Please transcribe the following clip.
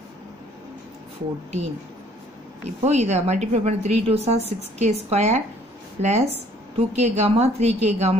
14. இப்போ இதை மல்டிப்ளை பண்ண 3 2 are 6k square plus 2k gamma 3k gamma.